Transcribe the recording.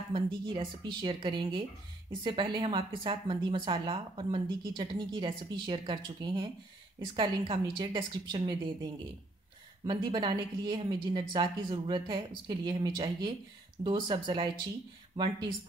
मंदी की recipe share करेंगे। इससे पहले हम आपके साथ मंदी मसाला और मंदी की चटनी की रेसिपी शेयर कर चुके हैं। इसका लिंक हम नीचे डिस्क्रिप्शन में दे देंगे। मंदी बनाने के लिए हमें जिन अज्जा की ज़रूरत है उसके लिए हमें चाहिए 2 सब्ज़ इलायची, 1 टीस्पून।